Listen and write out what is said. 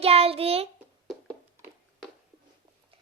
Geldi.